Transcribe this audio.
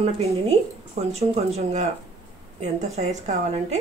ఉన్న పిండిని కొంచెం కొంచెంగా ఎంత సైజ్ కావాలంటే.